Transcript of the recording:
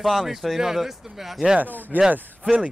Following, so you know the. Yes, yes, Philly.